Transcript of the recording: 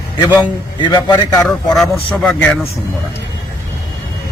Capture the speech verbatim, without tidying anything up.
এবং এ ব্যাপারে কারোর পরামর্শ বা জ্ঞানও শুনব না।